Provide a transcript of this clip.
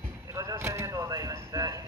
ご乗車ありがとうございました。